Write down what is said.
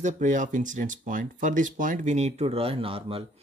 The plane of incidence point. For this point we need to draw a normal.